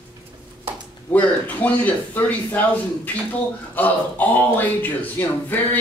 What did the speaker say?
Where 20 to 30,000 people of all ages, you know, very